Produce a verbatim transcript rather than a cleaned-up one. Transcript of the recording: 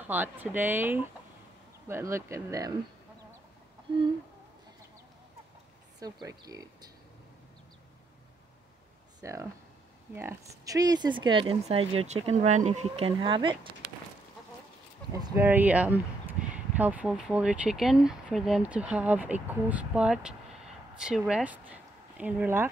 Hot today, but look at them. Hmm. Super cute. So yes, trees is good inside your chicken run if you can have it. It's very um helpful for your chicken, for them to have a cool spot to rest and relax.